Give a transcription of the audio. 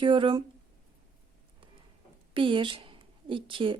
Diyorum. 1 2.